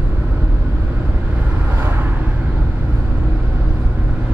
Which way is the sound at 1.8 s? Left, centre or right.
Right.